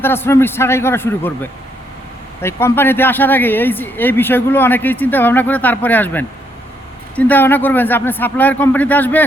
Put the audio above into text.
তারা শ্রমিক ছাঁটাই করা শুরু করবে। তাই কোম্পানিতে আসার আগে এই বিষয়গুলো অনেকেই চিন্তা ভাবনা করে তারপরে আসবেন। চিন্তা ভাবনা করবেন যে আপনি সাপ্লায়ার কোম্পানিতে আসবেন।